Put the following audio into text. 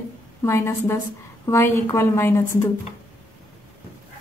minus 10, y equal minus 2।